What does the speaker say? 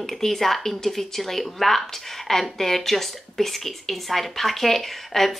These are individually wrapped, they're just biscuits inside a packet.